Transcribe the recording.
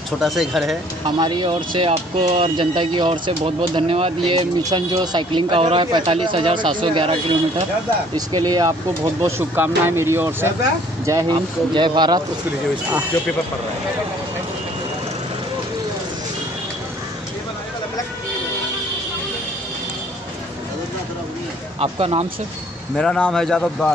छोटा सा घर है। हमारी ओर से आपको और जनता की ओर से बहुत बहुत धन्यवाद। ये मिशन जो साइकिलिंग का हो रहा है 45,711 किलोमीटर, इसके लिए आपको बहुत बहुत शुभकामनाएं मेरी ओर से। जय हिंद, जय भारत। उसको लीजिए, जो पेपर पढ़ रहा है। आपका नाम सर? मेरा नाम है जादव।